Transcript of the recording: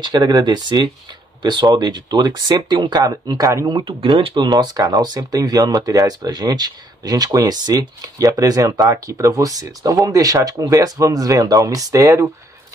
Quero agradecer o pessoal da editora, que sempre tem um carinho muito grande pelo nosso canal, sempre está enviando materiais para a gente conhecer e apresentar aqui para vocês. Então vamos deixar de conversa, vamos desvendar o mistério.